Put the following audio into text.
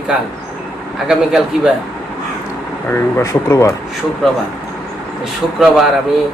আগামীকাল কি বার? আগামীকাল শুক্রবার। শুক্রবার। শুক্রবার আমি।